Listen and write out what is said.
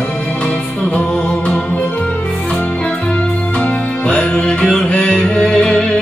Alone. When your hair.